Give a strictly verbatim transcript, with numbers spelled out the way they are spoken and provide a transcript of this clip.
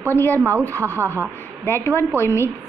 Open your mouth, ha ha ha. That one poem is.